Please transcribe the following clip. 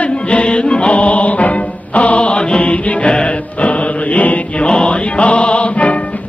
人の谷に決する勢いか。